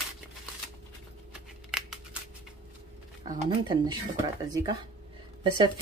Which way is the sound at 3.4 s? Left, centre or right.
Centre.